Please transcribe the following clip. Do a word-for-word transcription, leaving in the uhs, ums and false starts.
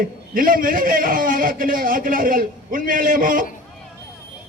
இளம் விதவைகளாக ஆக்கினார்கள். உண்மையிலேயுமா?